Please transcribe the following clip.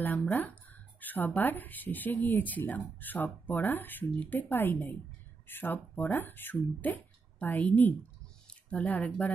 আমরা সবার শেষে গিয়েছিলাম, সব পড়া শুনিতে পাই নাই, সব পড়া শুনতে পাইনি। তাহলে আরেকবার।